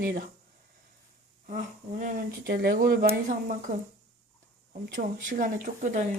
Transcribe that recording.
아, 오늘은 진짜 레고를 많이 산 만큼 엄청 시간에 쫓겨다니는.